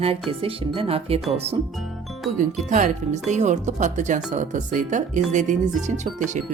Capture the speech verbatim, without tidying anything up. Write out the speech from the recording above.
Herkese şimdiden afiyet olsun. Bugünkü tarifimiz de yoğurtlu patlıcan salatasıydı. İzlediğiniz için çok teşekkür